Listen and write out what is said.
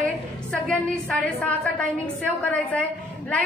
सगळ्यांनी 6:30चा timing save करायचा आहे. लाईव्ह.